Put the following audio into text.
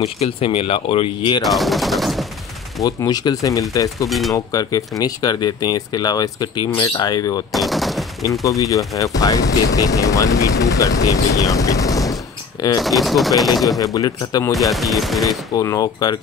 मुश्किल से मिला और ये रहा वो शख्स, बहुत मुश्किल से मिलता है। इसको भी नॉक करके फिनिश कर देते हैं। इसके अलावा इसके टीममेट आए हुए होते हैं, इनको भी जो है फाइट देते हैं, 1v2 करते हैं भाई यहाँ पे। इसको पहले जो है बुलेट ख़त्म हो जाती है, फिर इसको नॉक कर।